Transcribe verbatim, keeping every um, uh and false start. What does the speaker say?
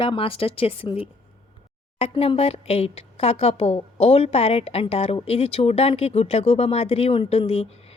Master చేసింది. Fact number eight, kakapo owl parrot అంటారు. ఇది చూడ్డానికి గుడ్లగూబ మాదిరి ఉంటుంది.